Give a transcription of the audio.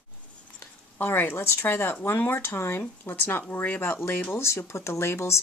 All right, let's try that one more time. Let's not worry about labels. You'll put the labels